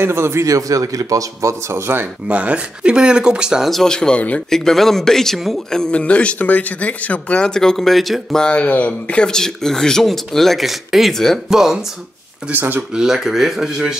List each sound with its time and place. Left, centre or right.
0.0 s a man's voice: right
1.7 s speech: right
2.2 s speech: centre
3.7 s speech: centre
7.4 s speech: centre
8.5 s speech: centre
12.4 s speech: right
12.9 s speech: centre